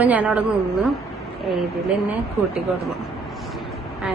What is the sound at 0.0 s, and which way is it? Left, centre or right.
Speech, centre.